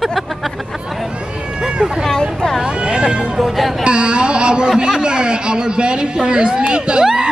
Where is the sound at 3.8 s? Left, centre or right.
Right.